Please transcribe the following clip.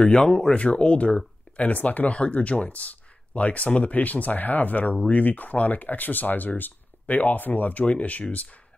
You're young or if you're older, and it's not going to hurt your joints. Like some of the patients I have that are really chronic exercisers, they often will have joint issues.